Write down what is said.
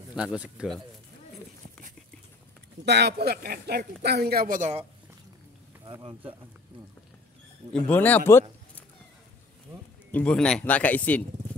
Laku sego. Entah apa tak kecer ketah iki apa to? Imbone abot. Imbone tak gak isin.